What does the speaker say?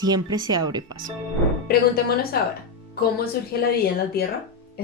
Siempre se abre paso. Preguntémonos ahora, ¿cómo surge la vida en la Tierra?